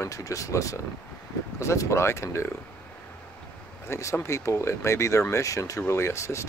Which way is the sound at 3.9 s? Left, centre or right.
Left.